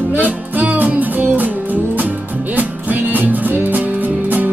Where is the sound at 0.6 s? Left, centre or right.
Right.